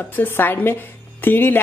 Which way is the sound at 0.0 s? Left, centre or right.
Left.